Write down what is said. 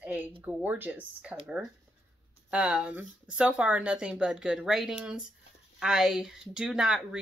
A gorgeous cover. So far, nothing but good ratings. I do not